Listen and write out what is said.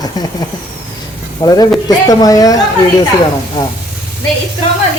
വളരെ വ്യത്യസ്തമായ വീഡിയോസ് കാണാം. ഇത്ര മതി.